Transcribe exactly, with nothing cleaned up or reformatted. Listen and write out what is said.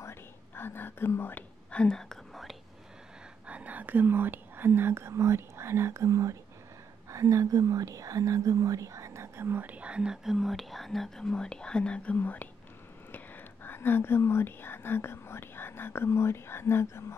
り、花曇り、花曇り、花曇り、花曇り、花曇り、花曇り、花曇り、花曇り、花曇り、花曇り、花曇り、花曇り、花曇り、花曇り。